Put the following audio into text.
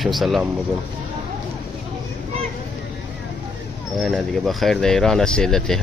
شمو سلام موگم. اینه دیگه بخیر ده ایران استی، ده تهران.